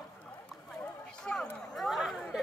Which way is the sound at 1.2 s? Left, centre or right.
Centre.